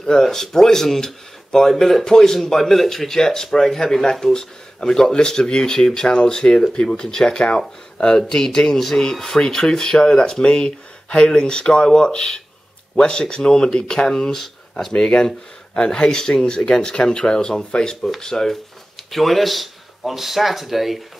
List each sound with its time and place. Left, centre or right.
0.2 s speech: centre
2.0 s speech: left
2.3 s speech: centre; by 16.1 s left
16.1 s speech: left
19.1 s speech: centre